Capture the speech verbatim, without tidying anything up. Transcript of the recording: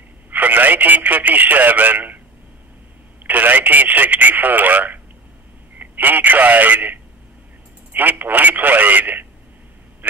From nineteen fifty-seven to nineteen sixty-four, he tried, he, we played.